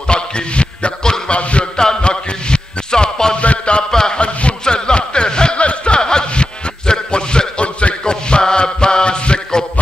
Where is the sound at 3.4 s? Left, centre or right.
Left.